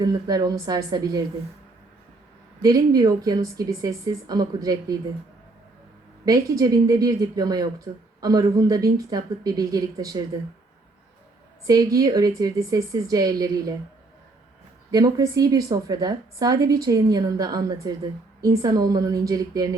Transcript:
Kırgınlıklar onu sarsabilirdi. Derin bir okyanus gibi sessiz ama kudretliydi. Belki cebinde bir diploma yoktu ama ruhunda bin kitaplık bir bilgelik taşırdı. Sevgiyi öğretirdi sessizce elleriyle. Demokrasiyi bir sofrada, sade bir çayın yanında anlatırdı. İnsan olmanın inceliklerini.